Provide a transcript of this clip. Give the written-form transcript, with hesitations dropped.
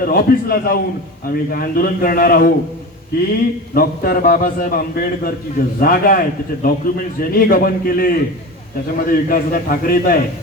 ऑफिसला जाऊन आम्ही एक आंदोलन करणार आहोत की डॉक्टर बाबासाहेब आंबेडकरची जी जागा आहे, त्याचे डॉक्युमेंट ज्यांनी गबन केले, त्याच्यामध्ये विकासदा ठाकरे येत आहे.